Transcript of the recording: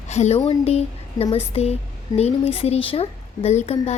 Hello అండి, నమస్తే. నేను మీ శిరీష. Welcome back.